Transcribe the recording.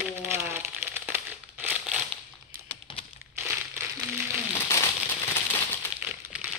วบ